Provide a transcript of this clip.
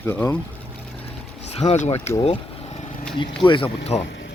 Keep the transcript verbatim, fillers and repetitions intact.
지금 상하중학교 입구에서부터.